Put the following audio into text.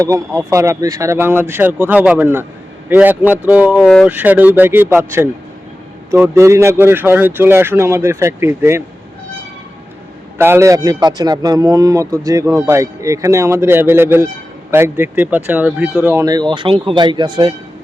এরকম অফার আপনি সারা বাংলাদেশে আর কোথাও পাবেন না, এই একমাত্র শ্যাডো বাইকেই পাচ্ছেন। তো দেরি না করে সরাসরি চলে আসুন আমাদের ফ্যাক্টরিতে, তাহলে আপনি পাচ্ছেন আপনার মন মতো যে কোনো বাইক। এখানে আমাদের অ্যাভেলেবেল বাইক দেখতে পাচ্ছেন, আর ভিতরে অনেক অসংখ্য বাইক আছে।